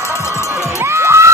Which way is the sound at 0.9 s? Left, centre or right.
Right.